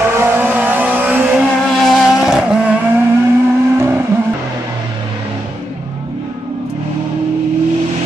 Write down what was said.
(no speech)